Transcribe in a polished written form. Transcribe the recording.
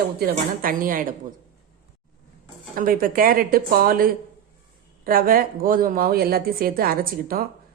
ஊற்றிட வேணாம், தண்ணி ஆகிட போகுது. நம்ம இப்போ கேரட்டு, பால், ரவை, கோதுமை மாவு எல்லாத்தையும் சேர்த்து அரைச்சிக்கிட்டோம்.